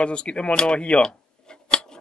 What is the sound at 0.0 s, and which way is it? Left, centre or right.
Speech, left.